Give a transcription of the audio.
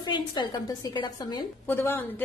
Friends, welcome to secret of சமையல். பொதுவாக வந்துட்டு